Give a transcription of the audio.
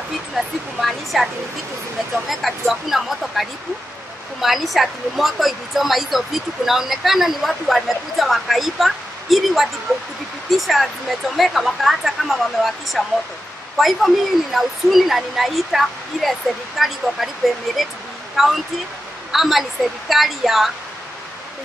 Vitu na si kumaanisha ati ni vitu zimechomeka juu hakuna moto karibu, kumaanisha ati ni moto ilichoma hizo vitu. Kunaonekana ni watu wamekuja wakaiba ili kuthibitisha zimechomeka, wakaacha kama wamewakisha moto. Kwa hivyo mimi nina huzuni na ninaita ile serikali iko karibu Emirate County ama ni serikali ya.